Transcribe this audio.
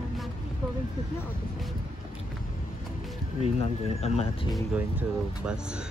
Going to here or to We not going MRT, going to bus.